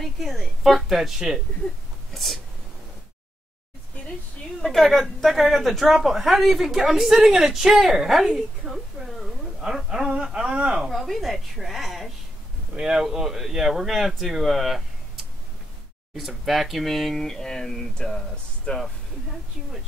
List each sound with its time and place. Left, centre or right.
0.0 s speech: centre
4.6 s speech: centre
10.9 s speech: centre
16.2 s speech: centre